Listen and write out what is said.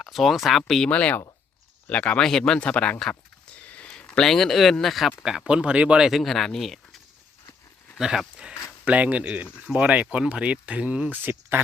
2-3 ปีมาแล้ว แล้วก็มาเฮ็ดมันสำปะหลังครับ แปลงอื่นๆนะครับกับผลผลิตบ่ได้ถึงขนาดนี้นะครับ แปลงอื่นๆบ่ได้ผลผลิตถึง10 ตัน